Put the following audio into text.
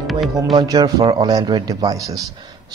MIUI Home Launcher for all Android devices.